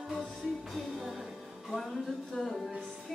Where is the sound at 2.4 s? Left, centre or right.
Centre.